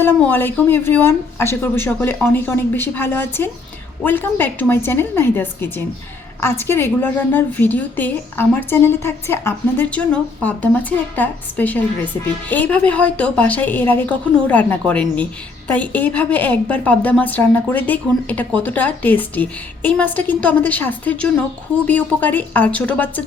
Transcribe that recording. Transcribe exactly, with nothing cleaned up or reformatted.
আসসালামু আলাইকুম এভরিওয়ান, আশা করব সকলে অনেক অনেক বেশি ভালো আছেন। Welcome back to my channel Nahida's Kitchen. আজকে রেগুলার রান্নার ভিডিওতে আমার চ্যানেলে থাকছে আপনাদের জন্য পাবদা মাছের একটা স্পেশাল রেসিপি। এইভাবে হয়তো বাসায় এর আগে কখনো রান্না করেননি, তাই এইভাবে একবার পাবদা মাছ রান্না করে দেখুন এটা কতটা টেস্টি। এই মাছটা কিন্তু আমাদের স্বাস্থ্যের জন্য খুবই উপকারী, আর ছোট বাচ্চা।